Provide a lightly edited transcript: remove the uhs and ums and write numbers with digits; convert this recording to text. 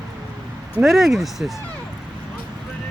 Nereye gideceğiz?